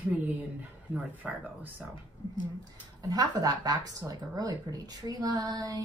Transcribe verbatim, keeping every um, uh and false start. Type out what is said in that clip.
Community in North Fargo. So, Mm-hmm. And half of that backs to like a really pretty tree line.